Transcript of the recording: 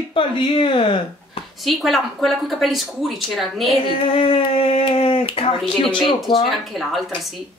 Lì. Sì, quella con i capelli scuri c'era, neri. Cacchio, ce l'ho qua. C'era anche l'altra, sì.